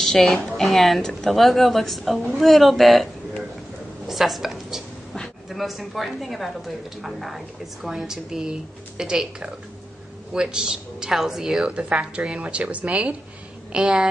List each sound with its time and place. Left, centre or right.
0.0 s a woman's voice: centre